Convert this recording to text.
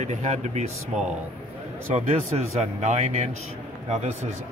It had to be small. So this is a 9-inch. Now this is